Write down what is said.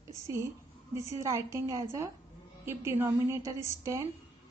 See, this is writing as a, if denominator is 10,